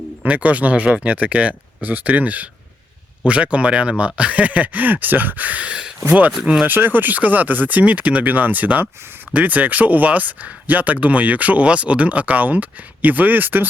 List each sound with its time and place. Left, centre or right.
0.2 s speech: centre
6.7 s speech: right